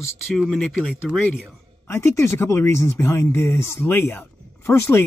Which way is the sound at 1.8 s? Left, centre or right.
Left.